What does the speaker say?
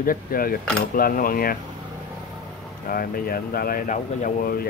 Đít gịch ngược lên các bạn nha. Rồi bây giờ chúng ta đây đấu cái dao.